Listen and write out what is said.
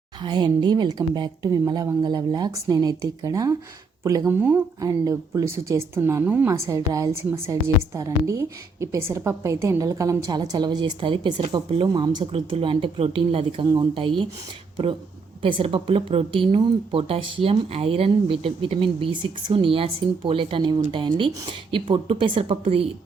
Hi అండి, welcome back to Vimala Vangala vlogs. నేనైతే ఇక్కడ పులగము అండ్ పులుసు చేస్తున్నాను. మా సైడ్ రాయలసీమ సైడ్ చేస్తారండి. ఈ పెసరపప్పు అయితే ఎండలకాలం చాలా చలవ చేస్తుంది. పెసరపప్పులో మాంసకృతులు అంటే ప్రోటీన్లు అధికంగా ఉంటాయి. పెసరపప్పులో protein, potassium, iron, vitamin B6, niacin, folate అనేవి ఉంటాయండి. ఈ పొట్టు పెసరపప్పు.